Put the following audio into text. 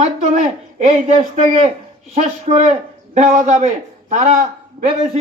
মাধ্যমে এই দেশ থেকে শেষ করে দেওয়া যাবে। তারা ভেবেছিল।